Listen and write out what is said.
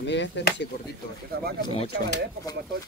Mire, este es gordito. Mucho.